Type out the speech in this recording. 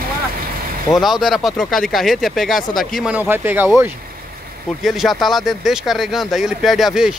Ronaldo era pra trocar de carreta, ia pegar essa daqui, mas não vai pegar hoje, porque ele já tá lá dentro descarregando, aí ele perde a vez.